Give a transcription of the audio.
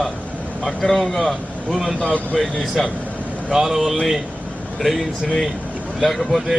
అక్రమంగా భూమి అంతా ఆక్యుపై చేశారు. కాలువల్ని, డ్రైన్స్ని, లేకపోతే.